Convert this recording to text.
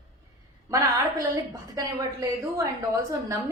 మన ఆడపిల్లల్ని బతకనివ్వట్లేదు. And also నమ్మి.